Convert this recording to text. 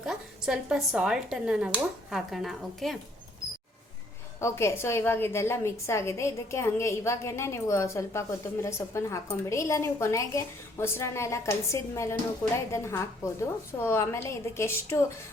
ಸ್ವಲ್ಪ ಸಾಲ್ಟನ್ನು ನಾವು ಹಾಕೋಣ. ಓಕೆ, ಸೊ ಇವಾಗ ಇದೆಲ್ಲ ಮಿಕ್ಸ್ ಆಗಿದೆ. ಇದಕ್ಕೆ ಹಾಗೆ ಇವಾಗೇನೆ ನೀವು ಸ್ವಲ್ಪ ಕೊತ್ತಂಬರಿ ಸೊಪ್ಪನ್ನು ಹಾಕೊಂಬಿಡಿ. ಇಲ್ಲ ನೀವು ಕೊನೆಗೆ ಮೊಸರನ್ನ ಎಲ್ಲ ಕಲಸಿದ ಮೇಲೂ ಕೂಡ ಇದನ್ನು ಹಾಕ್ಬೋದು. ಸೊ ಆಮೇಲೆ ಇದಕ್ಕೆ ಎಷ್ಟು